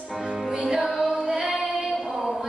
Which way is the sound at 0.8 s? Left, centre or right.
Centre.